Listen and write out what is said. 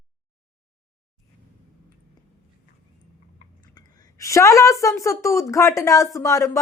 ಶಾಲಾ ಸಂಸತ್ತು ಉದ್ಘಾಟನಾ ಸಮಾರಂಭ.